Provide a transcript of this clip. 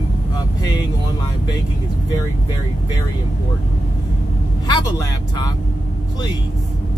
Paying online banking is very, very, very important. Have a laptop, please.